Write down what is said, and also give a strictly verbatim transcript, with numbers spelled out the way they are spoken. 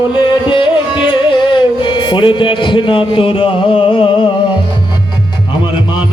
বলে ডেকে ওরে দেখ না তোরা আমার মান।